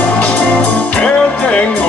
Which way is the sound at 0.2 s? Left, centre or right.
Left.